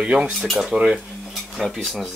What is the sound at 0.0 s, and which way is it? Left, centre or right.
Speech, right.